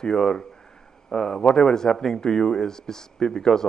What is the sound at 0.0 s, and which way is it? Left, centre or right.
Speech, centre.